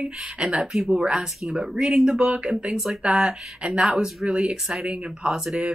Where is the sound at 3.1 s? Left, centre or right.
Centre.